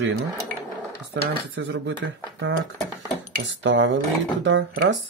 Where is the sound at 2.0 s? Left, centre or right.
Right.